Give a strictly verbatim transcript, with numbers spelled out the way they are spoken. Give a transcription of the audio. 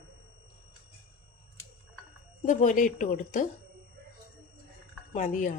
ഇതുപോലെ ഇട്ട് കൊടുത്ത് മതിയാ.